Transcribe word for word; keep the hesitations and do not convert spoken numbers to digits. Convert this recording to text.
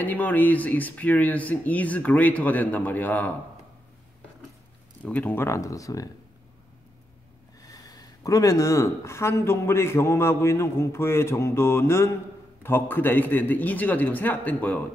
Animal is experiencing is greater가 된단 말이야. 여기 동가를 안 닫았어, 왜? 그러면은 한 동물이 경험하고 있는 공포의 정도는 더 크다 이렇게 되는데 is가 지금 생략된 거예요.